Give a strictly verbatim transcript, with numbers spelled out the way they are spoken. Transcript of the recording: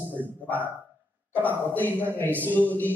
Các bạn các bạn có tin là ngày xưa đi.